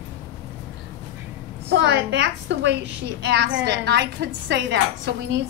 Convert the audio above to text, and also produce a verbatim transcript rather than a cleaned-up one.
But that's the way she asked it, and I could say that, so we need